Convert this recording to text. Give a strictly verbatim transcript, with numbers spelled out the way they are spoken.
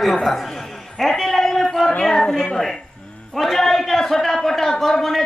ହେଥିର୍ ଲାଗି ମୁଇଁ ପରକେ ଆସିଲି କରେ। କଞ୍ଚା ଇଟା ସଟା ପଟା କର ବନେ।